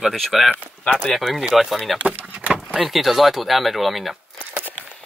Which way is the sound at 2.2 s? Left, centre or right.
Right.